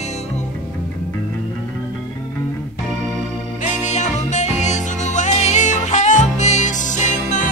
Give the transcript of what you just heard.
Maybe I'm amazed at the way you help me see my.